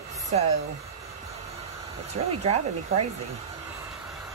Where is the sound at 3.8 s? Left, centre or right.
Centre.